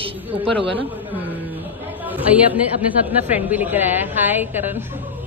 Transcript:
ऊपर होगा ना। और ये अपने साथ अपना फ्रेंड भी लेकर आया है। हाय करण।